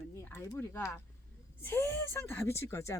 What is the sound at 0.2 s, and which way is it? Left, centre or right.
A woman's voice, centre.